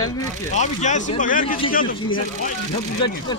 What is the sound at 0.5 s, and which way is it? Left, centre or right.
Speech, left.